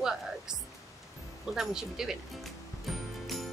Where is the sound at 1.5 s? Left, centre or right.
Centre.